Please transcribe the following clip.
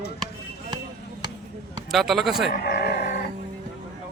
दाताला कसं आहे?